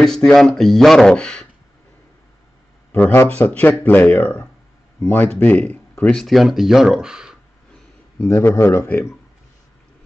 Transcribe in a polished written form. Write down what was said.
Christian Jaroš. Perhaps a Czech player. Might be. Christian Jaroš. Never heard of him.